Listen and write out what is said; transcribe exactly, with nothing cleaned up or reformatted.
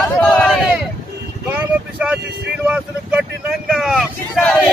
కామ పిశాచి శ్రీనివాసును కఠినంగా.